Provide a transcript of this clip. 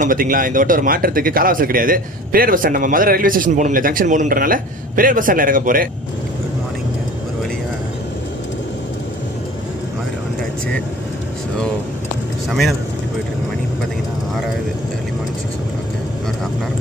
பார்த்தீங்களா, இந்த வட்டம் ஒரு மாற்றத்துக்கு காளவாசல் கிடையாது, பெரியார் பஸ் ஸ்டாண்ட். நம்ம மதுரை ரயில்வே ஸ்டேஷன் போகணும் இல்லை, ஜங்ஷன் போகணுன்றனால பெரியார் பஸ் ஸ்டாண்டில் இறங்க போகிறேன். Good morning. ஒரு வழியாக மதுரை வந்தாச்சு. ஸோ சமயநல்லூர் தாண்டி போயிட்டுருக்கு. மணி இப்போ பார்த்தீங்கன்னா 6 ஆகுது. Early morning 6 o'clock. இன்னொரு half an hour.